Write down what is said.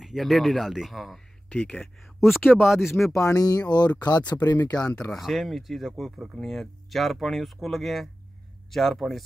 या डेढ़ डाल दी। हाँ। ठीक है। उसके बाद इसमें पानी और खाद स्प्रे में क्या अंतर रहा? सेम ही चीज़ है, कोई फर्क नहीं है। 4 पानी उसको लगे हैं, 4 पानी।